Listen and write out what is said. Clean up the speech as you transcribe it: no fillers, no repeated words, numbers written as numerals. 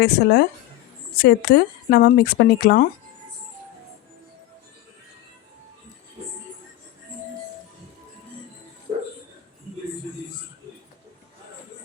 கரைசலை சேர்த்து நம்ம மிக்ஸ் பண்ணிக்கலாம்.